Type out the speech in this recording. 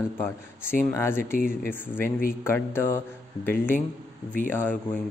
Part. Same as it is, if when we cut the building, we are going.